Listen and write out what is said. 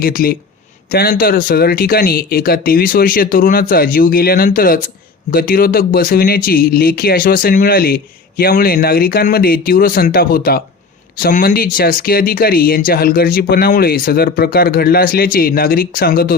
घेतले. त्यानंतर सदर ठिकाणी एका 23 वर्षीय तरुणाचा जीव गेल्यानंतरच गतिरोधक बसविण्याची लेखी आश्वासन मिळाले. यामुळे नागरिकांमध्ये तीव्र संताप होता. संबंधित शासकीय अधिकारी यांच्या हलगर्जीपणामुळे सदर प्रकार घडला असल्याचे नागरिक सांगत होते.